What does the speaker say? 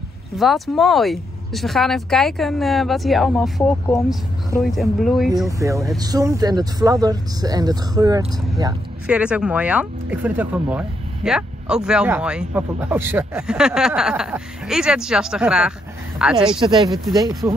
Wat mooi! Dus we gaan even kijken wat hier allemaal voorkomt, groeit en bloeit. Heel veel. Het zoemt en het fladdert en het geurt. Ja. Vind jij dit ook mooi, Jan? Ik vind het ook wel mooi. Ja? Ook wel mooi. Ook wel, oh, sorry. Iets enthousiaster graag. Ah, nee, ik zat even te denken, ik vroeg